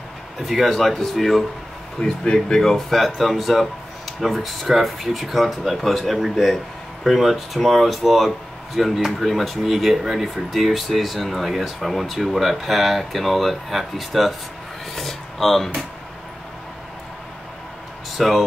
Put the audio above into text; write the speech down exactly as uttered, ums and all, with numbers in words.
If you guys like this video, please big, big old fat thumbs up. Don't forget to subscribe for future content I post every day. Pretty much tomorrow's vlog is gonna be pretty much me getting ready for deer season. I guess if I want to, what I pack and all that happy stuff. Um, so.